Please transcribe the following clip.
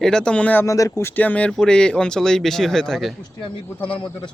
এটা তো মনে হয় আপনাদের কুষ্টিয়া মেহেরপুর এই অঞ্চলেই বেশি হয়ে থাকে। কুষ্টিয়া মিরপুর থানার মধ্যে।